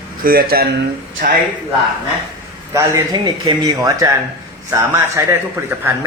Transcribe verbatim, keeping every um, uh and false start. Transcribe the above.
คืออาจารย์ใช้หลากนะ การเรียนเทคนิคเคมีของอาจารย์สามารถใช้ได้ทุกผลิตภัณฑ์